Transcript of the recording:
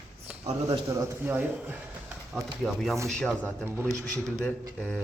Arkadaşlar atık yağ bu yanmış yağ zaten. Bunu hiçbir şekilde